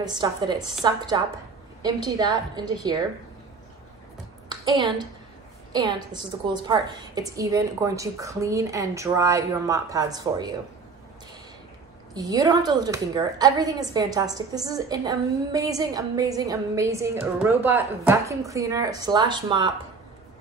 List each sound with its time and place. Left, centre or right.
0.0 s a woman's voice: centre
4.5 s a woman's voice: centre
12.1 s a woman's voice: centre